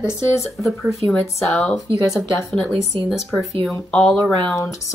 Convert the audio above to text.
This is the perfume itself. You guys have definitely seen this perfume all around.